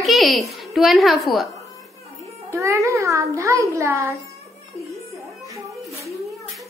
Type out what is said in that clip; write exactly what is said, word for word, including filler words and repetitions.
कि to and half हुआ? To and half, ढाई ग्लास।